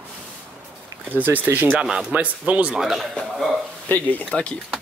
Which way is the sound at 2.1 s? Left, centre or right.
Right.